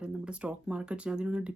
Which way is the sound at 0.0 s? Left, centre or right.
Right.